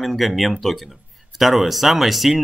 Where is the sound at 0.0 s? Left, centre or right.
Centre.